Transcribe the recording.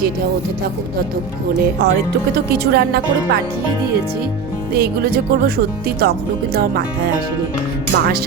এটা হতে থাকুক ততক্ষণে। অরিত্রকে তো কিছু রান্না করে পাঠিয়ে দিয়েছি, তো এইগুলো যে করবো সত্যি তখনও কিন্তু আমার মাথায় আসেনি। মা।